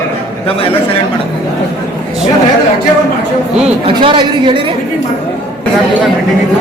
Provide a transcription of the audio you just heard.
ತಮ್ಮ ಎಲ್ಲ ಸೈಲೆಂಟ್ ಮಾಡು. ಅಕ್ಷರ ಇವ್ರಿಗೆ ಹೇಳಿರಿ.